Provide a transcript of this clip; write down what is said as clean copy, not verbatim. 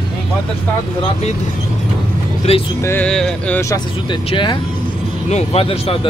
Un Väderstad Rapid 300, 600C, nu, Väderstad.